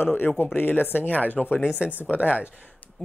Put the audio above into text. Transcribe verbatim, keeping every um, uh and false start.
Eu comprei ele a cem reais, não foi nem cento e cinquenta reais.